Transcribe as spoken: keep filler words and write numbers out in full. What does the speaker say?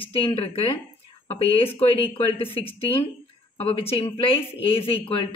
Sixteen இருக்குது. அப்போ a square equal to sixteen. அப்போ which implies a is equal.